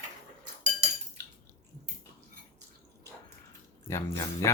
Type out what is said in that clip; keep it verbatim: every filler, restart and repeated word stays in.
냠냠냠.